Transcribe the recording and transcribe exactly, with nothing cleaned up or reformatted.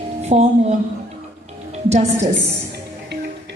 Former Justice.